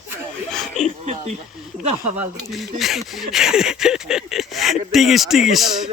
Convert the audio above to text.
টিকিস টিকিস।